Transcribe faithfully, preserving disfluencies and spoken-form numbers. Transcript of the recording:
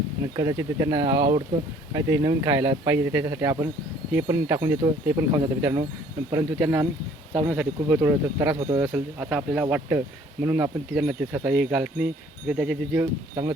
आणि कदाचित त्यांना आवडतं काहीतरी नवीन खायला पाहिजे, त्याच्यासाठी आपण ते पण टाकून देतो, ते पण खाऊन जातं मित्रांनो. परंतु त्यांना चावण्यासाठी खूप थोडं त्रास होतो असेल असं आपल्याला वाटतं, म्हणून आपण त्यांना ते ससा हे घालत नाही. त्याचे जे चांगलं.